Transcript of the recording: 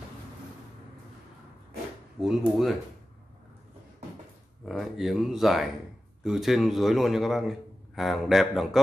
Bốn vú rồi. Đấy, yếm giải từ trên dưới luôn nha các bác nhé. Hàng đẹp đẳng cấp.